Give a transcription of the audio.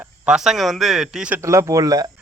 பசங்க வந்து டிஷர்ட் எல்லாம் போடல.